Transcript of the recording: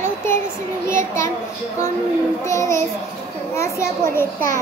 Ustedes se diviertan con ustedes. Gracias por estar.